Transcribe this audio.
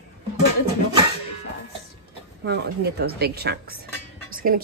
But it's melting pretty fast. Well, we can get those big chunks. I'm just gonna